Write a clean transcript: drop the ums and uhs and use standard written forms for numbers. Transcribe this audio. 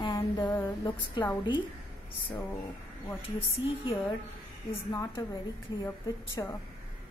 And looks cloudy. So what you see here is not a very clear picture.